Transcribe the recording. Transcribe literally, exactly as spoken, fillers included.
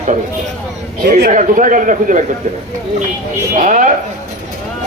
এই টাকা কোথায় গেল খুঁজে বের করতে হবে। আর।